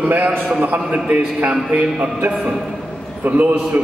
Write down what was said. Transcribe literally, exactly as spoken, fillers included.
Emerged from the hundred Days campaign are different from those who